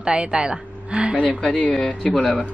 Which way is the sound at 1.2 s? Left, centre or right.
Centre.